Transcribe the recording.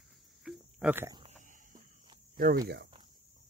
Okay, here we go.